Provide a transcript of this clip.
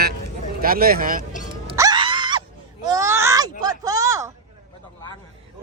จัดเลยฮะ โอ้ยโพดโพ ไม่ต้องล้าง.